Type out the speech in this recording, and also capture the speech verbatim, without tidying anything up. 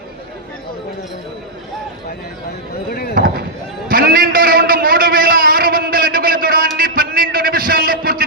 పన్నెండో రౌండ్ మూడు వేల ఆరు వందల అడుగుల దూరాన్ని పన్నెండు నిమిషాల్లో పూర్తి.